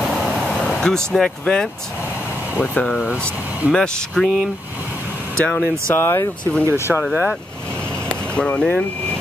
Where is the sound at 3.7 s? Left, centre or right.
Centre.